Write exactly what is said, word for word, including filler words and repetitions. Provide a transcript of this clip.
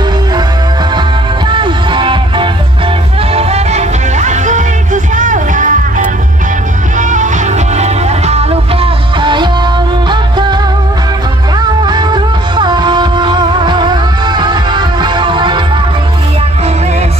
Aku iku salah, terlalu percaya. Rupa. Saiki aku wis.